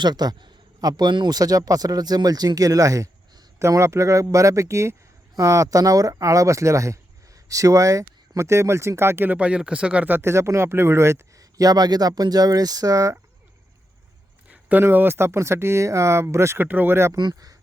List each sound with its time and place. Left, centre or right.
0.0 s speech: right
3.6 s speech: right
9.4 s speech: centre
10.1 s speech: right
14.5 s speech: right
16.6 s speech: right
17.2 s speech: right